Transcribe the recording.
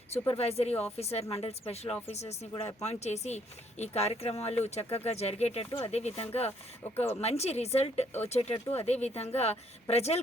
Supervisory officer, mandal special ఆఫీసర్స్ని కూడా appoint చేసి ఈ కార్యక్రమాలు చక్కగా జరిగేటట్టు, అదేవిధంగా ఒక మంచి రిజల్ట్ వచ్చేటట్టు, అదేవిధంగా ప్రజలు.